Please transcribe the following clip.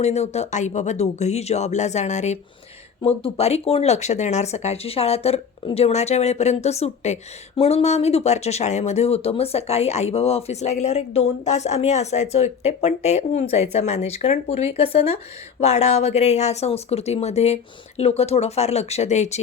नव्हतं. आई-बाबा दोघंही जॉबला जाणारे. मग दुपारी कोण लक्ष देणार? सकाळची शाळा तर जेवणाच्या वेळेपर्यंत सुटते. म्हणून मग आम्ही दुपारच्या शाळेमध्ये होतो. मग सकाळी आई-बाबा ऑफिसला गेल्यावर 1-2 तास आम्ही असायचो एकटे, पण ते होऊन जायचं मॅनेज. कारण पूर्वी कसं ना, वाडा वगैरे ह्या संस्कृतीमध्ये लोकं थोडंफार लक्ष द्यायची.